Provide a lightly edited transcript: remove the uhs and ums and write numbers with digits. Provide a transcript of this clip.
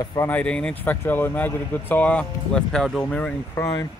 Front 18-inch factory alloy mag with a good tyre, left power door mirror in chrome.